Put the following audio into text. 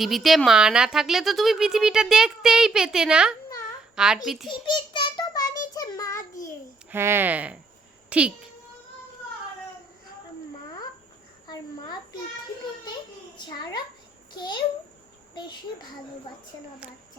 পৃথিবীতে মা না থাকলে তো তুমি পৃথিবীটা দেখতেই পেতে না। আর পৃথিবীটা তো বানিয়েছে মা দিয়ে। হ্যাঁ, ঠিক। আর মা পৃথিবীতে ছাড়া কেউ বেশি ভালোবাসে না বাচ্চা।